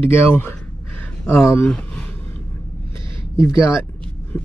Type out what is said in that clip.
To go. You've got